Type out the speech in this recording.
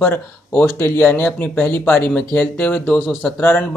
पर ऑस्ट्रेलिया ने अपनी पहली पारी में खेलते हुए 217 रन।